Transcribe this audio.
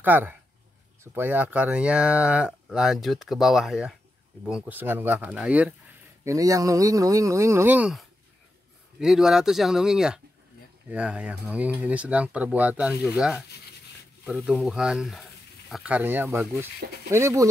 Akar supaya akarnya lanjut ke bawah ya, dibungkus dengan menggunakan air. Ini yang nungging, nungging, nungging, nungging. Ini 200 yang nungging ya. Ya, yang nungging ini sedang perbuatan juga, pertumbuhan akarnya bagus. Ini.